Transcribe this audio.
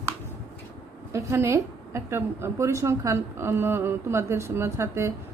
এখানে একটা পরিসংখ্যান তোমাদের সাথে।